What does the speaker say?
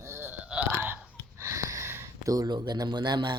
Tulugan na muna mga.